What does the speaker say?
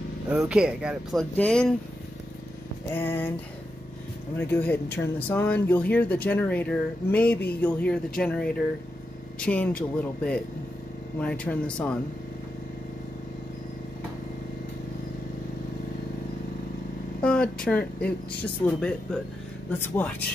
Okay, I got it plugged in, and I'm going to go ahead and turn this on. You'll hear the generator, maybe you'll hear the generator change a little bit when I turn this on. It's just a little bit, but let's watch.